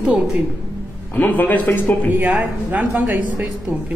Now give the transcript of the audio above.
Tompony. Anao nivanga izy fa izy tompony? Ia, za nivanga izy fa izy tompony.